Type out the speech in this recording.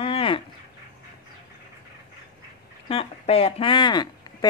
5 5 8 5